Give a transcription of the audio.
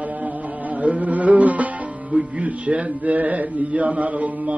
Bu gülşenden yanar olmaz.